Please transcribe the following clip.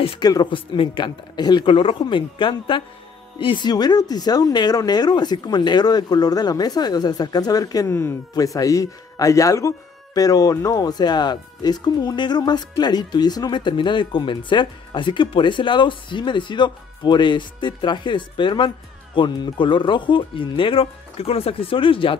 Es que el rojo me encanta, el color rojo me encanta. Y si hubieran utilizado un negro negro, así como el negro de color de la mesa, o sea, se alcanza a ver que pues ahí hay algo. Pero no, o sea, es como un negro más clarito y eso no me termina de convencer. Así que por ese lado sí me decido por este traje de Spider-Man con color rojo y negro, que con los accesorios ya